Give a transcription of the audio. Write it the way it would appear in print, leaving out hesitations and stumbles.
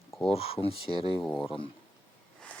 Коршун, серый ворон.